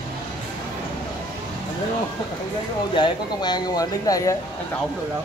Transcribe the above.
Không lấy ô về có công an nhưng mà đứng đây á, ăn trộm được đâu.